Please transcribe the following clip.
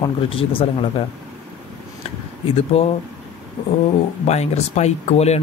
Concrete ചെയ്ത സ്ഥലങ്ങളൊക്കെ. ഇതിപ്പോൾ ഭയങ്കര സ്പൈക്ക് പോലെയാണ്.